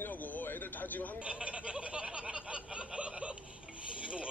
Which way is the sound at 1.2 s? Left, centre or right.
Right.